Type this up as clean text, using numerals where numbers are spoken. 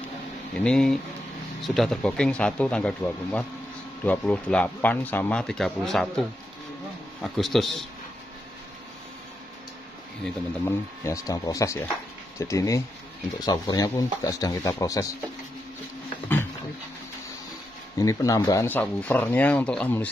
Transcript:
Ini sudah terbooking satu tanggal 24, 28 sama 31 Agustus. Ini teman-teman ya sedang proses ya. Jadi ini untuk subwoofernya pun juga sedang kita proses. Ini penambahan subwoofernya untuk amunisi.